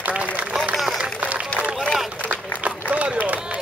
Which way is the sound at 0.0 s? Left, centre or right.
Right.